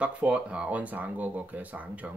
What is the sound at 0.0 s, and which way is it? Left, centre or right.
Speech, right.